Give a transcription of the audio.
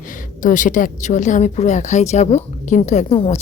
তো সেটা অ্যাকচুয়ালি আমি পুরো একাই যাব, কিন্তু একদম।